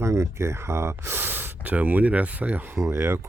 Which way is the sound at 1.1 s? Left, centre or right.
Right.